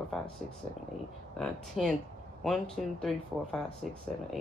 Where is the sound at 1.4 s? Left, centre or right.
Centre.